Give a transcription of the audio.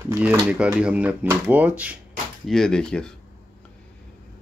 ये निकाली हमने अपनी वॉच, ये देखिए।